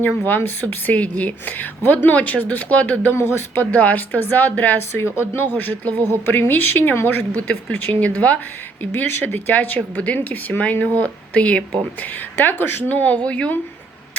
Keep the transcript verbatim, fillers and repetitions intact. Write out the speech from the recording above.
Вам субсидії. Водночас до складу домогосподарства за адресою одного житлового приміщення можуть бути включені два і більше дитячих будинків сімейного типу. Також новою.